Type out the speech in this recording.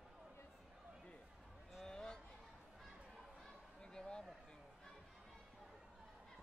Gdje je? Negdje vamo krenuo.